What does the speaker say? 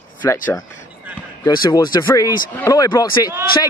Fletcher goes towards De Vries. Aloy blocks it.